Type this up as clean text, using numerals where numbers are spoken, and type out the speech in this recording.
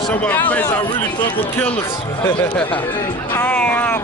Show my face, I really fuck with killers.